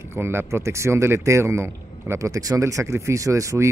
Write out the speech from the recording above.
Que con la protección del Eterno, con la protección del sacrificio de su Hijo,